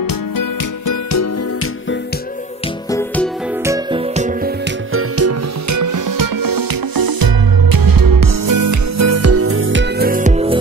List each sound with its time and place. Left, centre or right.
0.4 s music: left
2.9 s music: centre
3.6 s music: centre
4.9 s music: right; by 10.6 s centre